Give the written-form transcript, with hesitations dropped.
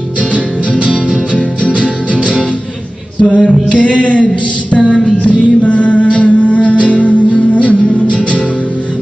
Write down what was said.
Per què ets tan prima?